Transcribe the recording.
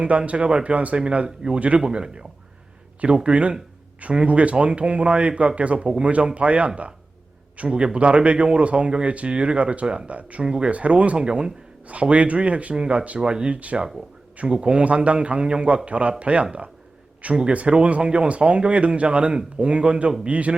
단체가 발표한 세미나 요지를 보면은요. 기독교인은 중국의 전통 문화에 입각해서 복음을 전파해야 한다. 중국의 문화를 배경으로 성경의 진리를 가르쳐야 한다. 중국의 새로운 성경은 사회주의 핵심 가치와 일치하고 중국 공산당 강령과 결합해야 한다. 중국의 새로운 성경은 성경에 등장하는 봉건적 미신을